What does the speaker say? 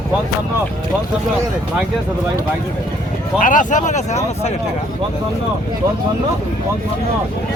55 55 ভাগ্য আছে তো ভাই, ভাগ্য। আর আছে আমার কাছে, আমার টাকা। 55 55 55।